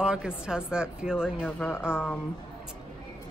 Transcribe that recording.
August has that feeling of a